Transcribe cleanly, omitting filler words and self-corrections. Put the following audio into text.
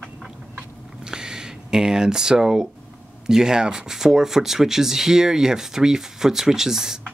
And so you have 4 foot switches here, you have 3 foot switches.